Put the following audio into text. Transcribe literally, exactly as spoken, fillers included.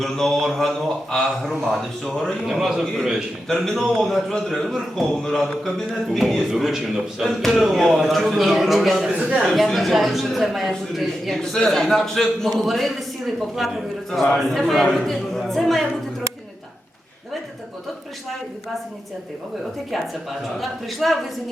Органу, а громади всього району. Нема І заперечень. терміново на адресу Верховну Раду, Кабінет Міністрів, Кому доручив написати. Н Т Р О, Ні, чекайте, я вважаю, що це має бути, як би І все, сказати, інакше, ну, поговорили, сіли, поплакали, розійшлися. Правильно, Це має бути, правильно, правильно. це має бути трохи не так. Давайте так, от, от прийшла від вас ініціатива, ви, от як я це бачу, да? Прийшла ви з.